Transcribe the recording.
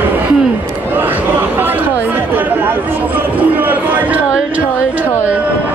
Toll. Toll, toll, toll.